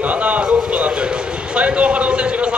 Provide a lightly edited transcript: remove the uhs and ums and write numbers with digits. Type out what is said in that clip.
76となっております。斉藤春夫選手が